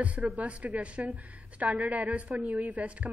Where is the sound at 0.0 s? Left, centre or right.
Right.